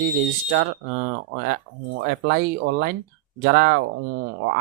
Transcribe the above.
Register, apply online. যারা।